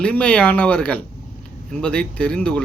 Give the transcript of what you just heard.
வலிமையானவர்கள் என்பதை தெரிந்து கொள்ள.